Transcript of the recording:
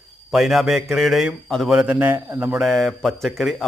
പൈന ബേക്കറിയുടെയും അതുപോലെ തന്നെ നമ്മുടെ പച്ചക്കറി.